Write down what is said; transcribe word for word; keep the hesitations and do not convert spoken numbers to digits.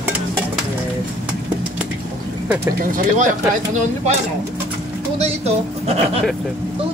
Ang sariwa, kahit ano nyo pa yan, oh. Tunay ito.